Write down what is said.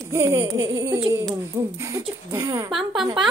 Boom, boom, boom, pam, pam, pam.